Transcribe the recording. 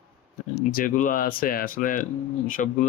যেগুলো আছে আসলে সবগুলো।